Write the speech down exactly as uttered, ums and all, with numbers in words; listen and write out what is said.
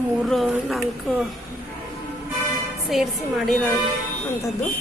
ಮೂರು ನಾಲ್ಕು ಸೇರಿಸಿ ಮಾಡಿರೋ ಅಂಥದ್ದು.